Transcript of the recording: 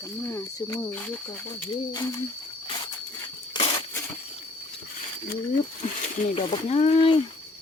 ก็มาซุมื้ออยู่ก็บ่เห็น อึ๊บ นี่ดอกบักใหญ่